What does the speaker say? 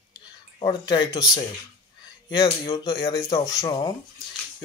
or try to save. Here is the option.